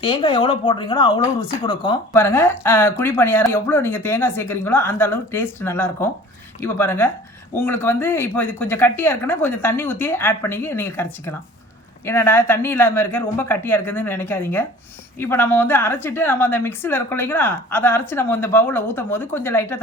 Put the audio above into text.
தேங்காய் எவ்வளோ போடுறீங்களோ அவ்வளோ ருசி கொடுக்கும். பாருங்கள், குழி பணியாரம் எவ்வளோ நீங்கள் தேங்காய் சேர்க்குறீங்களோ அந்த அளவு டேஸ்ட் நல்லாயிருக்கும். இப்போ பாருங்கள், உங்களுக்கு வந்து இப்போ இது கொஞ்சம் கட்டியாக இருக்குன்னா கொஞ்சம் தண்ணி ஊற்றி ஆட் பண்ணி நீங்கள் கரைச்சிக்கலாம். என்னடா தண்ணி இல்லாமல் இருக்க ரொம்ப கட்டியாக இருக்குதுன்னு நினைக்காதீங்க. இப்போ நம்ம வந்து அரைச்சிட்டு நம்ம அந்த மிக்சியில் இருக்கோம் இல்லைங்களா, அதை அரைச்சி நம்ம இந்த பவுலில் ஊற்றும் போது கொஞ்சம் லைட்டாக.